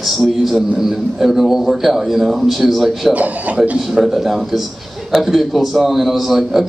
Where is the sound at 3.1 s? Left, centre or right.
Right.